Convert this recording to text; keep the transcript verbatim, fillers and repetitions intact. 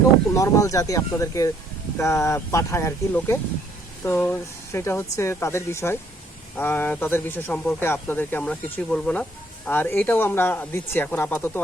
Normal জাতি আপনাদেরকে আহ, পাঠায় আর কি লোকে। তো সেটা হচ্ছে তাদের বিষয়, আহ, তাদের বিষয় সম্পর্কে আপনাদেরকে আমরা কিছুই বলবো না। আর এইটাও আমরা দিচ্ছি এখন আপাতত।